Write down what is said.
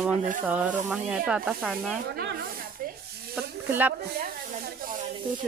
Desa, rumahnya itu atas sana. Gelap. Itu.